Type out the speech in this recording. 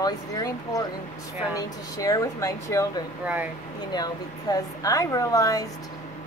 Always very important for me to share with my children. Right. You know, because I realized